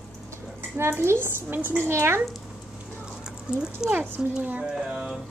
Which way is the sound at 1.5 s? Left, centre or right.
Right.